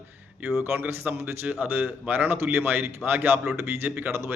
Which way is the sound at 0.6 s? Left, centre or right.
Right.